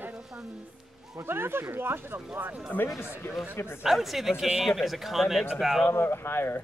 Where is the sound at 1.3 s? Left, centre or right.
Right.